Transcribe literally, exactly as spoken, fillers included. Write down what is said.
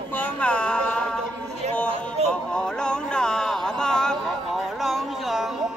Phương à, ông có long đà ba có long dương.